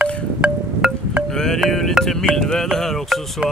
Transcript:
Nu är det ju lite mildväder här också så.